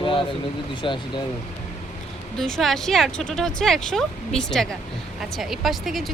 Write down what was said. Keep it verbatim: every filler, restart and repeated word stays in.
আর এগুলো হচ্ছে দুশো আশি টাকা। দুশো আশি, আর ছোটোটা হচ্ছে একশো বিশ টাকা। আচ্ছা, এই পাশ থেকে।